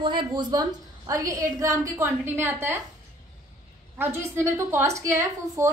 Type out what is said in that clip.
वो है गूज़बम्प्स और ये 8 ग्राम की क्वांटिटी में आता है। और जो इसने मेरे को कॉस्ट किया है वो 4।